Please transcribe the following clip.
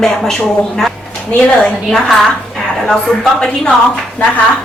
แบบมาโชว์นะนี่เลยนะคะเดี๋ยวเราซูมกล้องไปที่น้องนะคะ